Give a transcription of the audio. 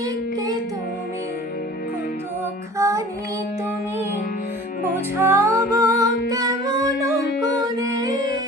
কে তুমি, কতখানি তুমি, বোঝাবো কেমন করে।